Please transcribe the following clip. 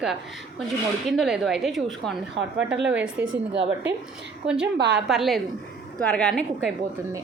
కొంచెం ఉడికిందో లేదో అయితే చూసుకోండి. హాట్ వాటర్లో వేసేసింది కాబట్టి కొంచెం బాగా పర్లేదు, త్వరగానే కుక్ అయిపోతుంది.